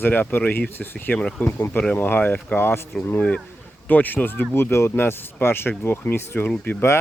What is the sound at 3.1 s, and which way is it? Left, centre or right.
Speech, centre.